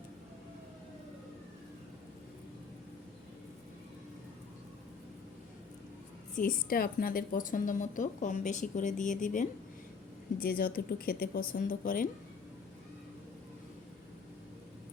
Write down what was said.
চিজটা আপনাদের পছন্দ মতো কম বেশি করে দিয়ে দিবেন, যে যতটুকু খেতে পছন্দ করেন।